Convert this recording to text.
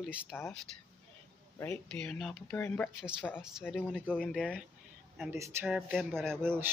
Fully staffed, right? They are now preparing breakfast for us, so I don't want to go in there and disturb them, but I will.